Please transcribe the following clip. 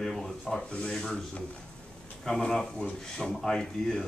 Able to talk to neighbors and coming up with some ideas.